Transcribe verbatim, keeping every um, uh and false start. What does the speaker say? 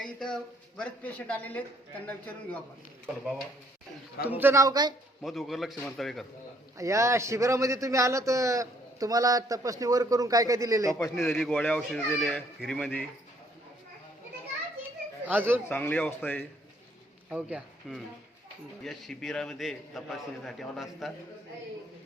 इथं बरेच पेशंट आलेले आहेत, त्यांना विचारून घेऊ आपण. बाबा. तुमचं नाव काय? मधुकर लक्ष्मण तळेकर. या शिबिरामध्ये तुम्ही आला तर तुम्हाला तपासणीवर करून काय काय दिलेलं आहे? तपासणी झाली, गोळ्या औषधं दिले फ्रीमध्ये. अजून? चांगली अवस्था आहे. हो क्या? हम्म. या शिबिरामध्ये तपासणीसाठी आला असता.